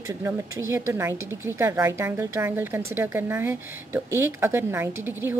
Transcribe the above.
Trigonometry है तो 90 degree का right angle triangle consider करना है। तो एक अगर 90 डिग्री।